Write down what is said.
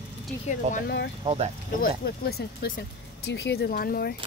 Do you hear the lawnmower? Hold that. Hold that. Look, listen, listen. Do you hear the lawnmower?